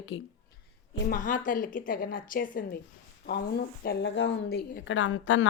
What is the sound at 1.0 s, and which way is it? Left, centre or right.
A woman's voice, left.